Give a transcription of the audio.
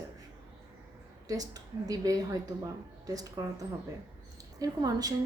Test দিবে হয়তো বা টেস্ট করাতে হবে, এরকম আনুষঙ্গিক।